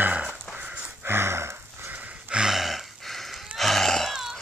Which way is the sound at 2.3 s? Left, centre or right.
Centre.